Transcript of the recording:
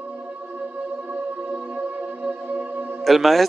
El maestro.